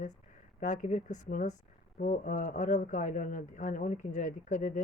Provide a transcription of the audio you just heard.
Belki bir kısmınız bu Aralık aylarına, hani 12. aya dikkat edin.